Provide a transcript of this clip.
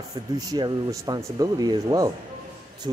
Fiduciary responsibility as well to